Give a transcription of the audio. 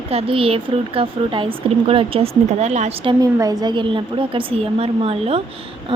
కాదు, ఏ ఫ్రూట్ కా fruit ice cream కూడా వచ్చేస్తుంది కదా. లాస్ట్ టైం మేము వైజాగ్ వెళ్ళినప్పుడు అక్కడ సిఎంఆర్ మాల్లో.